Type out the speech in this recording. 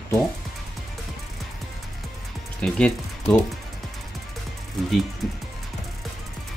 そして get。